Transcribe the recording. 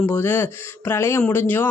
போது பிரளயம் முடிஞ்சும்.